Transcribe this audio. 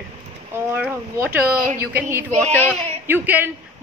Or water, you can heat water, you can.